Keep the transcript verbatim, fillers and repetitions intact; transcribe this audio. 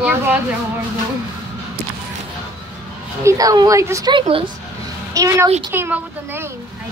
Your blogs are horrible. He don't like the Stranglers, even though he came up with the name.